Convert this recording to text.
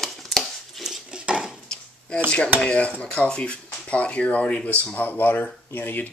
I just got my coffee pot here already with some hot water. You know, you'd